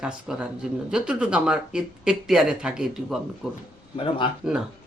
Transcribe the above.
কাজ করার জন্য যতটুকু আমার এখতিয়ারে থাকে এটুকু আমি করব। ম্যাডাম না।